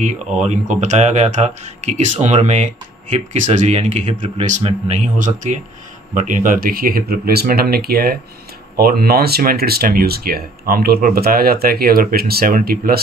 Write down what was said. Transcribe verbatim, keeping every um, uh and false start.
और इनको बताया गया था कि इस उम्र में हिप की सर्जरी यानी कि हिप रिप्लेसमेंट नहीं हो सकती है, बट इनका देखिए हिप रिप्लेसमेंट हमने किया है और non cemented stem use किया है। आमतौर पर बताया जाता है कि अगर patient seventy plus.